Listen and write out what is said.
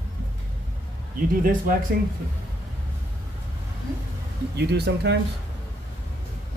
You do this waxing? You do sometimes?